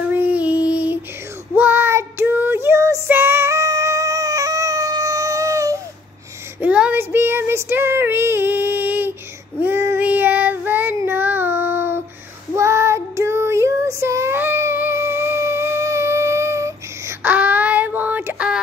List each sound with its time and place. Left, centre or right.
0.1 s child singing: right
6.6 s child singing: centre
7.0 s child singing: right
17.2 s child singing: right